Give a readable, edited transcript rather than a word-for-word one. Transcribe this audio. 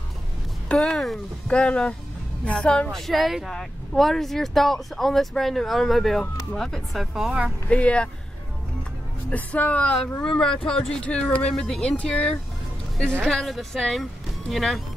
Boom! Got a sunshade. Like that, What is your thoughts on this brand new automobile? Love it so far. Yeah. So remember I told you to remember the interior? This is kind of the same, you know.